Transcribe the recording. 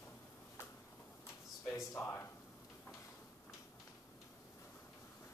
Space-time.